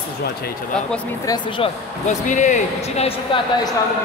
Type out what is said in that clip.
Să joace aici, da? Dar Cosmin trebuie să joace. Cosmine, cu cine ai jucat aici la lume?